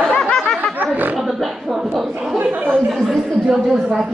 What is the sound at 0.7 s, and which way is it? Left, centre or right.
Roaring cats, right.